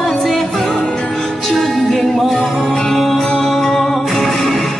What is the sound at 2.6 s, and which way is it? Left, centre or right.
Music, left.